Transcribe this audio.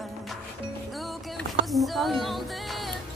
Mukaon na.